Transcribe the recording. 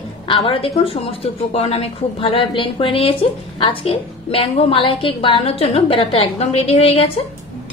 আবারও দেখুন সমস্ত উপকরণ আমি খুব ভালোভাবে ব্লেন্ড করে নিয়েছি। আজকে ম্যাঙ্গো মালাই কেক বানানোর জন্য ব্যাটারটা একদম রেডি হয়ে গেছে।